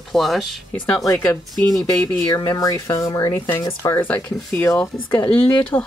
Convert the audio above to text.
Plush. He's not like a Beanie Baby or memory foam or anything as far as I can feel. He's got little